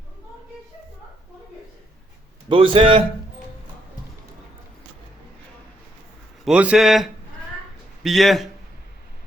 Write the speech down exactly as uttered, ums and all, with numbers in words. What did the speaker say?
Buse. Buse. Bir gel.